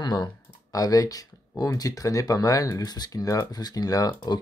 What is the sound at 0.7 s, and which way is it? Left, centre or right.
Speech, left.